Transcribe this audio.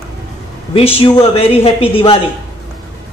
Wish you a very happy Diwali.